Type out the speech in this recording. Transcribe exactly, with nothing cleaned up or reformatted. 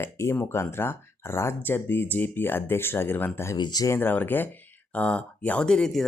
ಈ ಮುಖಾಂತರ ರಾಜ್ಯ B J P ಅಧ್ಯಕ್ಷರಾಗಿರುವಂತಹ ವಿಜಯೇಂದ್ರ ಅವರಿಗೆ ಯಾವುದೇ ರೀತಿಯ.